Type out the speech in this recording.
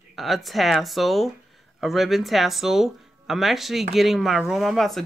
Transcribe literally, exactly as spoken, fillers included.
a tassel, a ribbon tassel. I'm actually getting my room. I'm about to